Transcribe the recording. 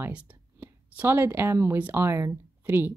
Solid M with iron 3.